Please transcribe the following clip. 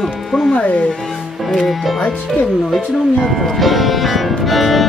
この前、愛知県の一宮から。